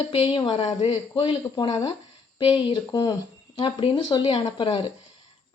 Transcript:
பேயும் வராது, கோயிலுக்கு போனால் தான் பேய் இருக்கும் அப்படின்னு சொல்லி அனுப்புகிறாரு.